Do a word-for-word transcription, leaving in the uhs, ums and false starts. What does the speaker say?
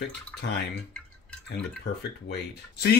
Time and the perfect weight. So you